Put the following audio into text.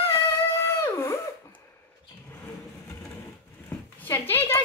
选这个。